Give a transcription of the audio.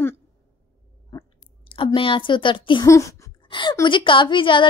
अब मैं यहाँ से उतरती हूँ। मुझे काफ़ी ज़्यादा।